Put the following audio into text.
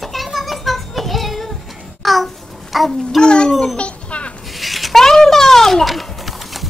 I got another house for you. House of Doom. Oh, it's a fake cat. Brandon!